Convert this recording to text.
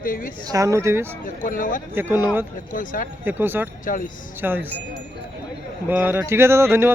23. 9623. 89. 89. 59. 59. 40. 40. बरं, ठीक आहे दादा, धन्यवाद.